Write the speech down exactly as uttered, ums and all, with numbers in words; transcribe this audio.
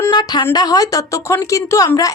না ঠান্ডা হয় ততক্ষণ কিন্তু আমরা।